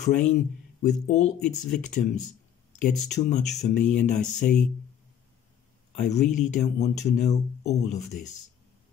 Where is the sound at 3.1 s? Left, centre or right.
Left.